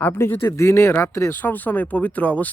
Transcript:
আপনি যদি দিনে রাত্রে সবসময় পবিত্র অবস্থা।